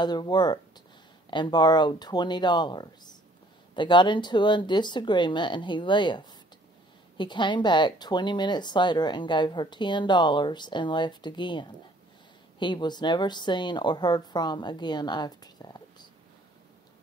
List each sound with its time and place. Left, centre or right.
0.0 s speech: centre